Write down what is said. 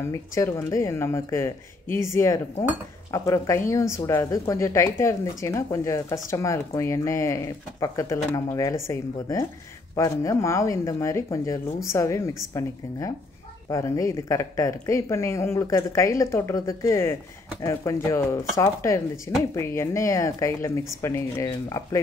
Mixer வந்து நமக்கு ஈஸியாக இருக்கும். அப்புறம் கையும் சுடாது. கொஞ்சம் டைட்டாக இருந்துச்சுன்னா கொஞ்சம் கஷ்டமாக இருக்கும் எண்ணெய் பக்கத்தில் நம்ம வேலை செய்யும்போது. பாருங்கள், மாவு இந்த மாதிரி கொஞ்சம் லூஸாகவே மிக்ஸ் பண்ணிக்கோங்க. பாருங்கள், இது கரெக்டாக இருக்குது. இப்போ நீங்கள் உங்களுக்கு அது கையில் தொடுறதுக்கு கொஞ்சம் சாஃப்டாக இருந்துச்சுன்னா இப்போ எண்ணெயை கையில் மிக்ஸ் பண்ணி அப்ளை.